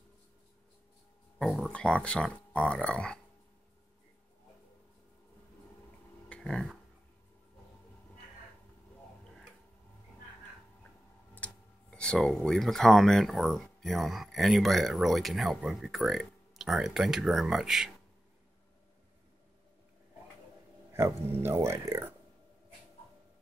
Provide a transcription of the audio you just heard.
Overclocks on auto. Okay. So leave a comment, or, you know, anybody that really can help would be great. All right, thank you very much. Have no idea.